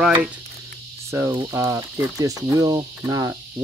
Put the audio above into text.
Right, so it just will not